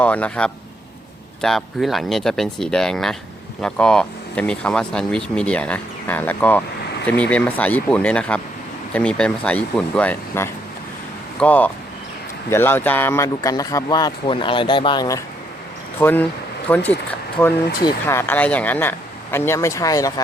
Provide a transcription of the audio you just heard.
นะครับ จะพื้นหลังเนี่ยจะเป็นสีแดงนะ แล้วก็จะมีคำว่า Sandwich Media นะ แล้วก็จะมีเป็นภาษาญี่ปุ่นด้วยนะครับ จะมีเป็นภาษาญี่ปุ่นด้วยนะ ก็ เดี๋ยวเราจะมาดูกันนะครับว่าทนอะไรได้บ้างนะ ทนฉีกขาดอะไรอย่างนั้นอ่ะ อันเนี้ยไม่ใช่นะครับ